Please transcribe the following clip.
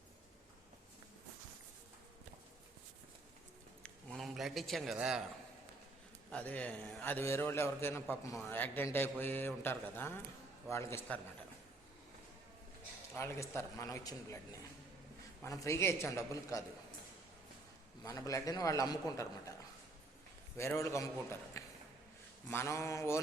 మనం బ్లడ్ ఇచ్చాం కదా, అది వేరే వాళ్ళు ఎవరికైనా పాపం యాక్సిడెంట్ అయిపోయి ఉంటారు కదా, వాళ్ళకి ఇస్తారన్నమాట. వాళ్ళకి ఇస్తారు మనం ఇచ్చిన బ్లడ్ని. మనం ఫ్రీగా ఇచ్చాం, డబ్బులు కాదు. మన బ్లడ్ని వాళ్ళు అమ్ముకుంటారు అన్నమాట, వేరే వాళ్ళకి అమ్ముకుంటారు. మనం ఓన్.